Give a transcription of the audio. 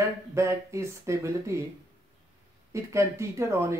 Get back its stability. It can teeter on.